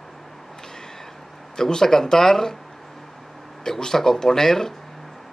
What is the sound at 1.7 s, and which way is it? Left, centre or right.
Speech, centre.